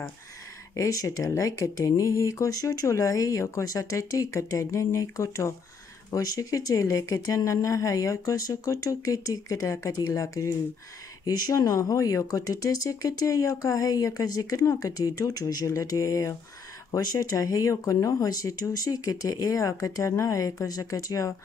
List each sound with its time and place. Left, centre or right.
0.7 s speech: left